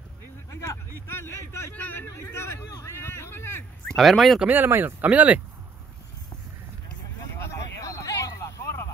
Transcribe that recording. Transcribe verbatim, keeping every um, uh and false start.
Venga, ahí está, ahí está, ahí está, ahí está. A ver, Maynor, camínale, Maynor, camínale.